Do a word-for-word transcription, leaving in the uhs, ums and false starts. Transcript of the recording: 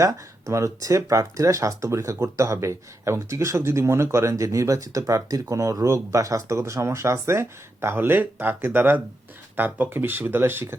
তোমার হচ্ছে প্রার্থীরা স্বাস্থ্য পরীক্ষা করতে হবে এবং চিকিৎসক যদি মনে করেন যে নির্বাচিত প্রার্থীর কোনো রোগ বা স্বাস্থ্যগত সমস্যা আছে, তাহলে তাকে দ্বারা তার পক্ষে বিশ্ববিদ্যালয়ের শিক্ষা।